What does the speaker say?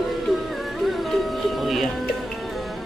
Oh iya.